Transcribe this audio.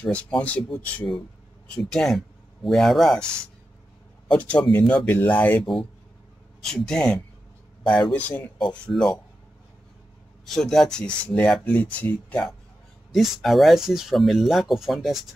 Responsible to them, whereas auditor may not be liable to them by reason of law. So that is liability gap. This arises from a lack of understanding.